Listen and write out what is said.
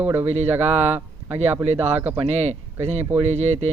उडविली जगा. अगी आपले दाहकपणे कसे पोळी जे ते.